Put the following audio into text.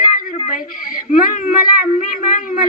50 रुपये. मग मला.